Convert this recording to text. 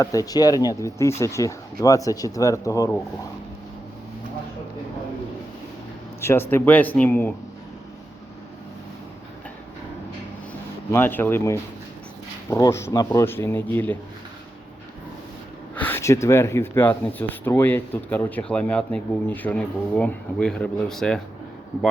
Червня 2024 року. Сейчас тебе сниму. Начали ми на прошлій неділі в четвер і в п'ятницю строять. Тут, короче, хламятник був, нічого не було. Вигребли все.